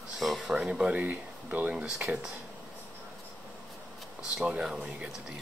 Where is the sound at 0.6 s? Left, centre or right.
Centre.